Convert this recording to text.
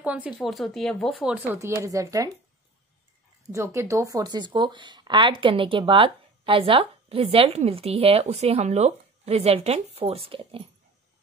कौन सी फोर्स होती है? वो फोर्स होती है रिजल्टेंट, जो कि दो फोर्सेस को ऐड करने के बाद as a result मिलती है, उसे हम लोग रिजल्टेंट फोर्स कहते हैं।